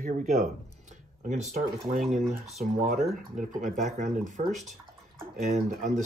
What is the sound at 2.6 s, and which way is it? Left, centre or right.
Speech, right.